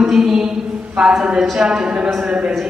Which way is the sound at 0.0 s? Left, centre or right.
Centre.